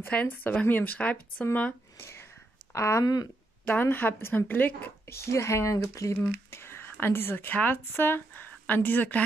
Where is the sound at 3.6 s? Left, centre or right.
Left.